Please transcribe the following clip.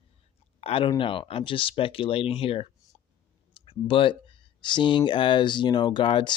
I don't know. I'm just speculating here. But seeing as, you know, God